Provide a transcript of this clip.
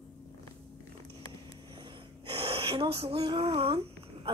And also later on,